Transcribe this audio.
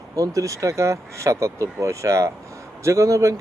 29 টাকা 77 পয়সা। যে কোনো ব্যাংক।